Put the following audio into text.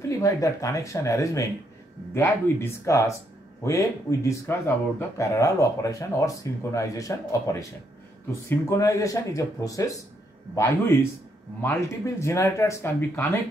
Simplified that connection arrangement that we discussed when we discussed about the parallel operation or synchronization operation. So synchronization is a process by which multiple generators can be connected.